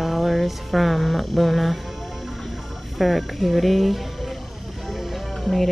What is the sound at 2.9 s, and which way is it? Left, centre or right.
Speech, centre.